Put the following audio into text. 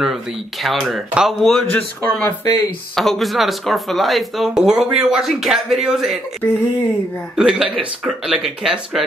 Of the counter. I would just scar my face. I hope it's not a scar for life though. We're over here watching cat videos and babe, look like a cat scratch.